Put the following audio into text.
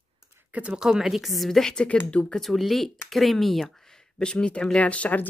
كتبقاو مع ديك الزبدة حتى كتذوب، كتولي كريميه، باش ملي تعمليها على الشعر.